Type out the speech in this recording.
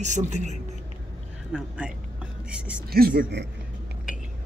Something like that. No, this is This is good, man. Okay.